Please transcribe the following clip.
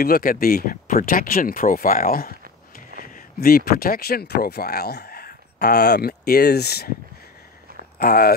You look at the protection profile. The protection profile is